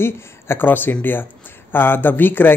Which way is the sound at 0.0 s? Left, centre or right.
Left.